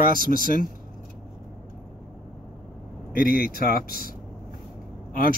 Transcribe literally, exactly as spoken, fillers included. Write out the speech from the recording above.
Rasmussen, eighty-eight Topps. Andre.